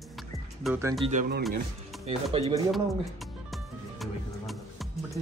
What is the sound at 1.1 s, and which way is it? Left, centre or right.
Speech, right.